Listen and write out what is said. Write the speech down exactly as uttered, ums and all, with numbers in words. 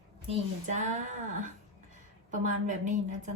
นี่จ้า ประมาณแบบนี้นะจ๊ะ